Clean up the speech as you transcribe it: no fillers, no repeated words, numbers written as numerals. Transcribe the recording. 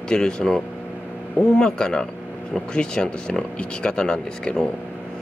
てるその大まかなそのクリスチャンとしての生き方なんですけど、